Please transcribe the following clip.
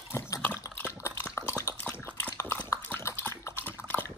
(no speech)